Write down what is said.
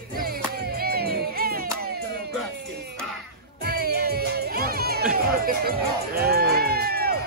Hey.